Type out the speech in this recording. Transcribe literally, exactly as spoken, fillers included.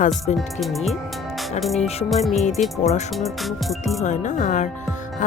হাজব্যান্ডকে নিয়ে, কারণ এই সময় মেয়েদের পড়াশোনার কোনো ক্ষতি হয় না। আর।